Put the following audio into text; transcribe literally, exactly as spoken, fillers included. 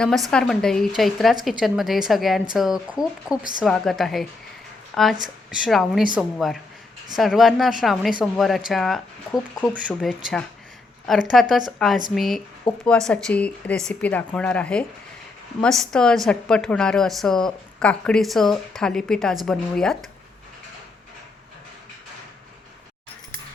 नमस्कार मंडळी, चैत्राज किचनमध्ये सगळ्यांचं खूप खूप स्वागत आहे. आज श्रावणी सोमवार. सर्वांना श्रावणी सोमवाराच्या खूप खूप शुभेच्छा. अर्थातच आज मी उपवासाची रेसिपी दाखवणार आहे. मस्त झटपट होणारं असं काकडीचं थालीपीठ आज बनवूयात.